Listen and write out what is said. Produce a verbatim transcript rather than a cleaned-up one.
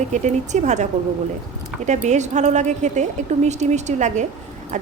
কেটে নিচ্ছি, ভাজা করব বলে। এটা বেশ ভালো লাগে খেতে, একটু মিষ্টি মিষ্টি লাগে। আর।